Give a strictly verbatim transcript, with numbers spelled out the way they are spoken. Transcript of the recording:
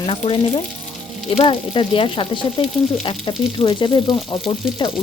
রান্না করে নেবেন। এবার এটা দেওয়ার সাথে সাথেই কিন্তু একটা পিঠ হয়ে যাবে এবং অপর পিঠটা।